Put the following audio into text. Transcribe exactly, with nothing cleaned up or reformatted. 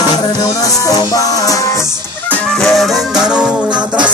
Unas copas, que vengan una tras.